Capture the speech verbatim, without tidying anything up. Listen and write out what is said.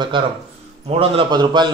ప్రకారం మూడు వందల పది రూపాయలు.